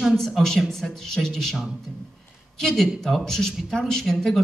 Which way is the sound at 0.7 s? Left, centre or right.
Centre.